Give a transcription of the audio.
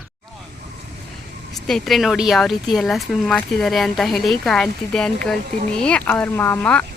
ಸ್ನೇಹಿತರೆ, ನೋಡಿ ಯಾವ ರೀತಿ ಎಲ್ಲ ಸ್ವಿಮ್ ಮಾಡ್ತಿದ್ದಾರೆ ಅಂತ ಹೇಳಿ ಕಾಣ್ತಿದೆ ಅನ್ಕೊಳ್ತೀನಿ. ಅವ್ರ ಮಾಮ.